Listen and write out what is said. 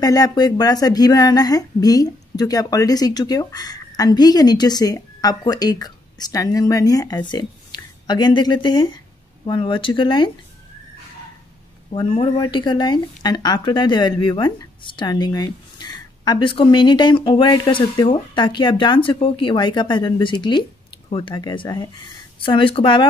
पहले आपको एक बड़ा सा भी बनाना है, भी जो कि आप ऑलरेडी सीख चुके हो, एंड भी के नीचे से आपको एक स्टैंडिंग बनानी है ऐसे। अगेन देख लेते हैं, one vertical line, one more vertical line and after that there will be one standing line. आप इसको many time overwrite कर सकते हो ताकि आप जान सको कि वाई का पैटर्न बेसिकली होता कैसा है। सो हम इसको बार बार।